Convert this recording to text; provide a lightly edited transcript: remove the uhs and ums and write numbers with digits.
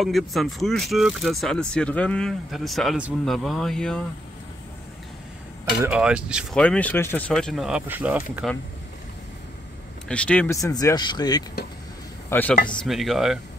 Morgen gibt es dann Frühstück, das ist ja alles hier drin. Das ist ja alles wunderbar hier. Also oh, ich freue mich richtig, dass ich heute in der Arpe schlafen kann. Ich stehe ein bisschen sehr schräg, aber ich glaube, das ist mir egal.